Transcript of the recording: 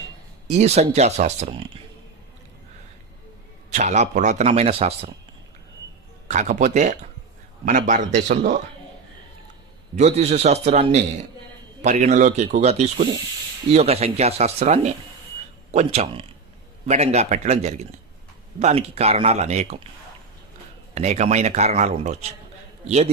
ఈ సంఖ్యాశాస్త్రం చాలా పురాతనమైన శాస్త్రం. కాకపోతే మన భారతదేశంలో జ్యోతిష శాస్త్రాన్ని పరిగణలోకి ఎక్కువగా తీసుకుని ఈ యొక్క సంఖ్యాశాస్త్రాన్ని కొంచెం వెడంగా పెట్టడం జరిగింది. దానికి కారణాలు అనేకమైన కారణాలు ఉండవచ్చు. ఏది